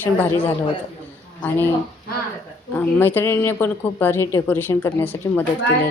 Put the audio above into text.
भारी झालं होतं आणि मैत्रिणीने पण खूप भारी डेकोरेशन करण्यासाठी मदत केली.